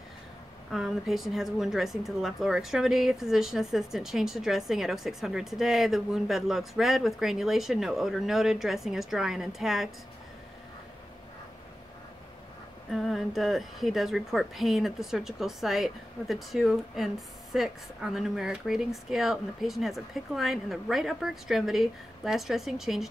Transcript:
The patient has a wound dressing to the left lower extremity. Physician assistant changed the dressing at 0600 today. The wound bed looks red with granulation, no odor noted. Dressing is dry and intact. And he does report pain at the surgical site with a 2 and 6 on the numeric rating scale. And the patient has a PICC line in the right upper extremity. Last dressing changed.